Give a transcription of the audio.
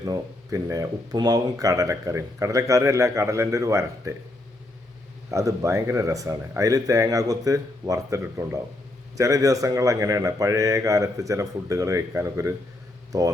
പിന്നെ ഉപ്പുമാവും കടലക്കറിയും. കടലക്കറിയല്ല, കടലേന്റെ ഒരു വരട്ട്. അത് ഭയങ്കര രസമാണ്. അതിൽ തേങ്ങാക്കൊത്ത് വറുത്തിട്ടിട്ടുണ്ടാവും. ചില ദിവസങ്ങൾ അങ്ങനെയാണ്. പഴയ കാലത്ത് ചില ഫുഡുകൾ കഴിക്കാനൊക്കെ ഒരു തോന്നൽ.